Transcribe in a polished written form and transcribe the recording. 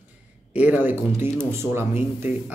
Era de continuo solamente.